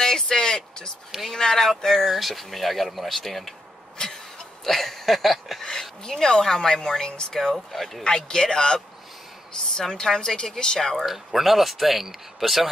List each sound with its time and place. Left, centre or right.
0.3 s a sound: centre
1.3 s speech: centre
2.0 s speech: centre
4.6 s speech: centre
5.6 s speech: centre
7.5 s speech: centre
11.1 s speech: centre